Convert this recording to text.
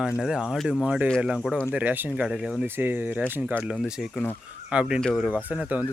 என்னது ஆடு மாடு எல்லாம் கூட வந்து ரேஷன் கார்டில் வந்து சேர்க்கணும் அப்படின்ற ஒரு வசனத்தை வந்து.